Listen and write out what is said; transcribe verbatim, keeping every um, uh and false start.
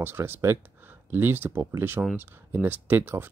Must respect, leaves the populations in a state of.